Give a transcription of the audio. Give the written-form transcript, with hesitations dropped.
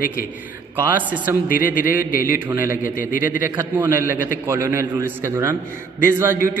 देखिए, caste system धीरे धीरे डिलीट होने लगे थे, धीरे धीरे खत्म होने लगे थे कॉलोनियल रूल्स के दौरान। This was due to